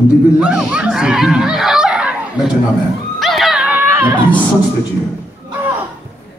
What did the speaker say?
Vous devez lâcher ces vies maintenant même. La puissance de Dieu.